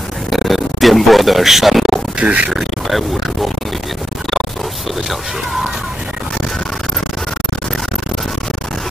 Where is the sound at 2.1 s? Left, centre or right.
Right.